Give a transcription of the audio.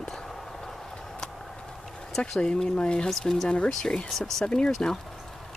It's actually me and my husband's anniversary, so 7 years now.